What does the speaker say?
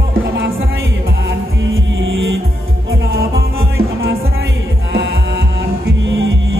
ក៏មកស្រីបានគី ក៏ល្អបងអើយ ក៏មកស្រីបានគី។